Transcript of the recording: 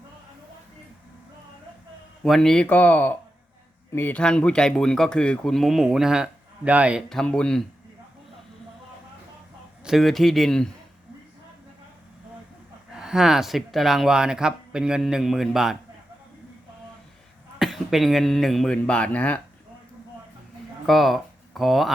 วันนี้ก็ มีท่านผู้ใจบุญก็คือคุณหมูหมูนะฮะได้ทำบุญ ซื้อที่ดิน 50 ตารางวานะครับ เป็นเงิน 10,000 บาท เป็นเงิน 10,000 บาทนะฮะ ก็ขอ